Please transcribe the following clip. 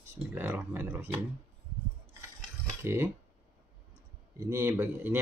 Bismillahirrahmanirrahim. Okey. Ini